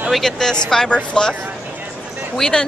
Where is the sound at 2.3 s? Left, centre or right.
Centre.